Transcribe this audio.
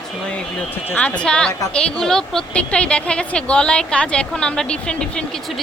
আচ্ছা, এগুলো প্রত্যেকটাই দেখা গেছে গলায় কাজ। এখন আমরা ডিফারেন্ট ডিফারেন্ট কিছু।